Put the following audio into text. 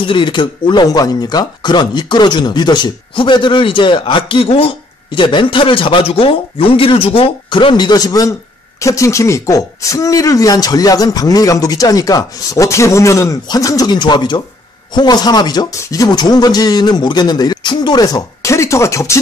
선수들이 이렇게 올라온 거 아닙니까? 그런 이끌어주는 리더십. 후배들을 이제 아끼고 이제 멘탈을 잡아주고 용기를 주고 그런 리더십은 캡틴 킴이 있고, 승리를 위한 전략은 박미희 감독이 짜니까 어떻게 보면은 환상적인 조합이죠. 홍어 삼합이죠. 이게 뭐 좋은 건지는 모르겠는데 충돌해서 캐릭터가 겹친.